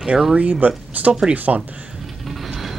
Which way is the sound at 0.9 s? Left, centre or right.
Right.